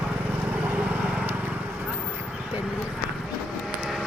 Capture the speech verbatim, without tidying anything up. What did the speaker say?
เป็น